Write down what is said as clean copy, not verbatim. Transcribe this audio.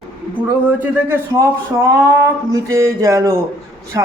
বুড়ো হয়েছে দেখে সব শখ মিটে গেল।